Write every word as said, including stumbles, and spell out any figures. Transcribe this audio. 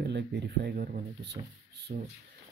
यसलाई भेरिफाई गर भनेको छ। सो।